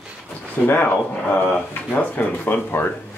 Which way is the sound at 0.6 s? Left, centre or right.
Left.